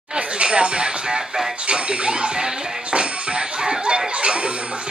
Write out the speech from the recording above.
Snap, snap back, swag in my snap back, snap, snap back, swag in my.